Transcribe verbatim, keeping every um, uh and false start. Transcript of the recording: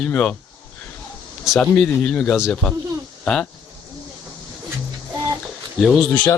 Hilmi o? Sen miydin Hilmi gaz yapan? Ha? Yavuz düşer.